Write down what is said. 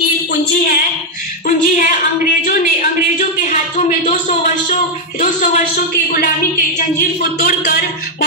पूंजी है। अंग्रेजों के हाथों में 200 वर्षों की गुलामी के जंजीर को तोड़कर।